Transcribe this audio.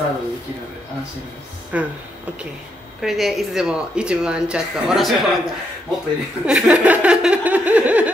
ードでできるので安心です。うん、オッケー。これでいつでも1万チャット下ろし放題。もっと入れる。